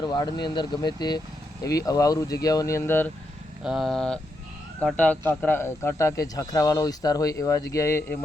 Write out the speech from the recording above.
વાડની અંદર ગમે તે એવી અવાવરું જગ્યાઓની અંદર કાંટા કાંકરા, કાંટા કે ઝાંખરાવાળો વિસ્તાર હોય એવા જગ્યાએ એ.